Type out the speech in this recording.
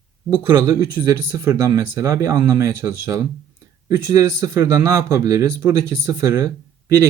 Bu kuralı 3 üzeri 0'dan mesela bir anlamaya çalışalım. 3 üzeri 0'da ne yapabiliriz? Buradaki 0'ı 1